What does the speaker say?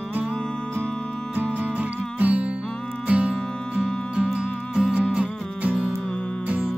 (no speech)